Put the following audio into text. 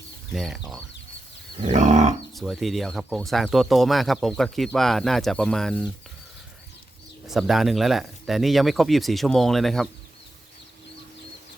เนี่ยออก สวยทีเดียวครับโครงสร้างตัวโตมากครับ ผมก็คิดว่าน่าจะประมาณ สัปดาห์หนึ่งแล้วแหละ แต่นี่ยังไม่ครบ 24 ชั่วโมงเลยนะครับ